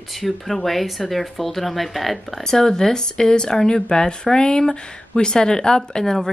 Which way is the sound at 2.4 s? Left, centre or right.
Centre.